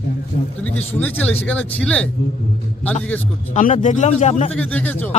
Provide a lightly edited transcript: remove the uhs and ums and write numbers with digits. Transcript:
তুমি কি শুনেছিলে, সেখানে ছিলে? আমি জিজ্ঞেস করছি। আমরা দেখলাম যে আপনার থেকে দেখেছো।